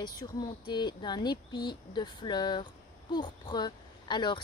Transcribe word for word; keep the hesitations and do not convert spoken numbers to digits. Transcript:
Est surmontée d'un épi de fleurs pourpres. Alors